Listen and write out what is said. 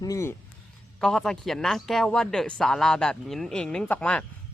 นี่ ก็จะเขียนหน้าแก้วว่าเดอะศาลาแบบนี้นั่นเองเนื่องจากว่า